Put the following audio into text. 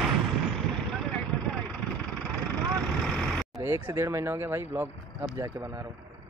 तो 1 से 1.5 महीना हो गया भाई, ब्लॉग अब जाके बना रहा हूँ।